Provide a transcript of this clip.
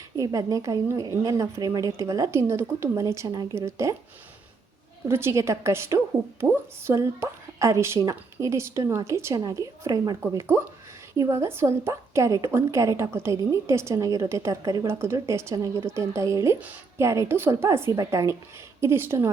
ಈ ಬದನೆಕಾಯಿನೂ ಎಣ್ಣೆಲಿ ನಾವು ಫ್ರೈ ಮಾಡಿರ್ತೀವಲ್ಲ, ತಿನ್ನೋದಕ್ಕೂ ತುಂಬಾ ಚೆನ್ನಾಗಿರುತ್ತೆ. ರುಚಿಗೆ ತಕ್ಕಷ್ಟು ಉಪ್ಪು, ಸ್ವಲ್ಪ ಅರಿಶಿಣ, ಇದಿಷ್ಟನ್ನು ಹಾಕಿ ಚೆನ್ನಾಗಿ ಫ್ರೈ ಮಾಡ್ಕೋಬೇಕು. ಇವಾಗ ಸ್ವಲ್ಪ ಕ್ಯಾರೆಟ್, ಒಂದು ಕ್ಯಾರೆಟ್ ಹಾಕೋತಾ ಇದ್ದೀನಿ. ಟೇಸ್ಟ್ ಚೆನ್ನಾಗಿರುತ್ತೆ, ತರಕಾರಿಗಳು ಹಾಕಿದ್ರು ಟೇಸ್ಟ್ ಚೆನ್ನಾಗಿರುತ್ತೆ ಅಂತ ಹೇಳಿ ಕ್ಯಾರೆಟು, ಸ್ವಲ್ಪ ಹಸಿ ಬಟಾಣಿ, ಇದಿಷ್ಟನ್ನು.